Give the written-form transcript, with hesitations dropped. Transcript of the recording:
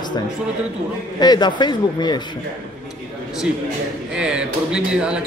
Solo 31? E da Facebook mi esce. Sì, problemi alla